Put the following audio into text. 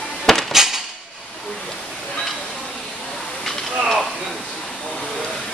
Oh, goodness.